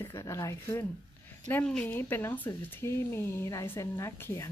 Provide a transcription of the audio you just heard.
จะเกิดอะไรขึ้น เล่มนี้เป็นหนังสือที่มีลายเซ็นนักเขียน